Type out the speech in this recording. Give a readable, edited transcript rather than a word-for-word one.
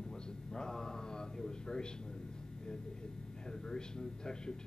Was it rough? It was very smooth. It had a very smooth texture to